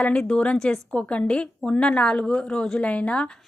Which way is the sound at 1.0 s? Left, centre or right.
Left.